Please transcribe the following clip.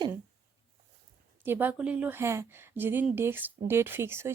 দেবার্ঘ লিখল, হ্যাঁ, যেদিন date fix.